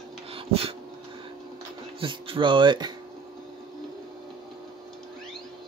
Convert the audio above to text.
Just throw it.